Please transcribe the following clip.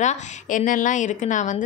என்னெல்லாம் இருக்குது நான் வந்து.